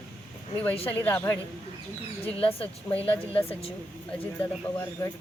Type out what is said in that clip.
मी वैशाली दाभाडे, महिला जिल्हा सचिव, अजितदादा पवार गट.